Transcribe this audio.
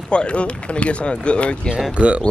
Part though. Finna get some good work in. Good.